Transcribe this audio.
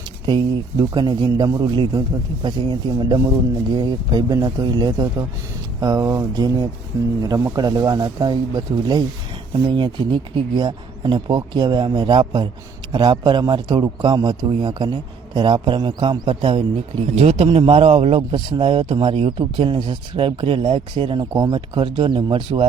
તો એ દુકાને જઈને ડમરું લીધું હતું. તે પછી અહીંયાથી અમે ડમરું જે એક ભાઈબંધ હતો એ લેતો હતો, જેને રમકડા લેવાના હતા, એ બધું લઈ અમે અહીંયાથી નીકળી ગયા અને પહોંચી હવે અમે રાપર. રાપર અમારે થોડુંક કામ હતું અહીંયા કને, તો રાપર અમે કામ પતાવીને નીકળી ગયા. જો તમને મારો આ વ્લોગ પસંદ આવ્યો તો મારી યુટ્યુબ ચેનલને સબસ્ક્રાઈબ કરી, લાઇક, શેર અને કોમેન્ટ કરજો ને મળશું.